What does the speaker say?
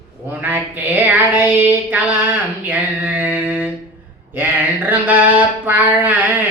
உனக்கே அடைக்கலம் என்றுங்க.